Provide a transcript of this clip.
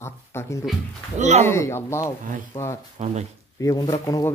আত্মা কিন্তু। এই আল্লাহ আকবার। ভাই। প্রিয় বন্ধুরা, কোনোভাবে।